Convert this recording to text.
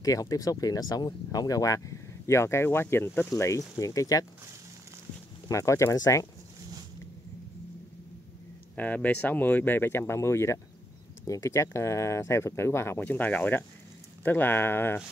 Kia không tiếp xúc thì nó sống không ra hoa, do cái quá trình tích lũy những cái chất mà có trong ánh sáng, B60, B730 gì đó, những cái chất theo thuật ngữ khoa học mà chúng ta gọi đó, tức là.